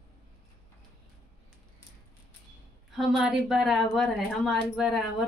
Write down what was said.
हमारी बराबर है, हमारी बराबर।